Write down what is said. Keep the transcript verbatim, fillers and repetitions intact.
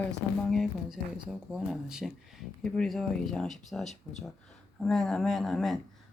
사망의 권세에서 구원하심. 히브리서 이 장 십사, 십오 절. 아멘, 아멘, 아멘.